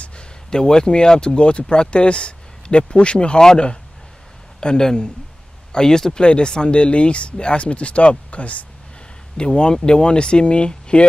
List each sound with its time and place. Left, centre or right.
0.5 s speech: centre; by 8.6 s left
9.4 s speech: left